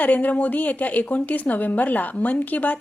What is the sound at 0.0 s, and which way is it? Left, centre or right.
A woman's voice, left.